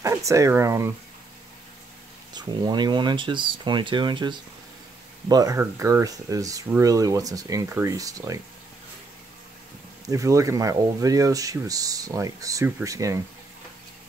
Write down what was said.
I'd say around 21 inches, 22 inches. But her girth is really what's increased. Like, if you look at my old videos, she was like super skinny.